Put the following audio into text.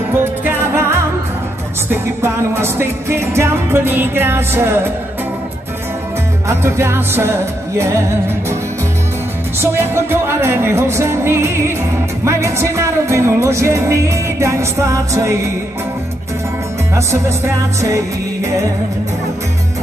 Potkávám styky pánů a styky dam plný kráse. A to dá se jen. Jsou jako do arény hozený, mají věci na rovinu ložený, daň splácejí a sebe ztrácejí jen.